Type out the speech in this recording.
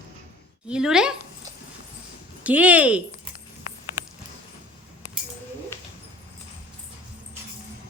কি এলো রে? কে?